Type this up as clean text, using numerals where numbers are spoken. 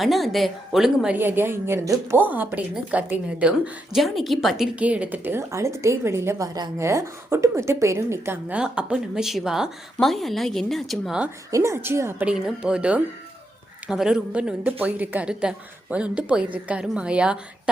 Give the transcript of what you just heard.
பண்ணாத, ஒழுங்கு மரியாதையாக இங்கேருந்து போ அப்படின்னு கத்தினதும் ஜானகி பத்திரிக்கையை எடுத்துட்டு அழுதுட்டே வெளியில் வராங்க. ஒட்டுமொத்த பேரும் நிற்காங்க. அப்போ நம்ம சிவா, மாயாலாம் என்னாச்சுமா என்னாச்சு அப்படின்னு போதும் அவரும் ரொம்ப நொந்து போயிருக்காரு மாயா.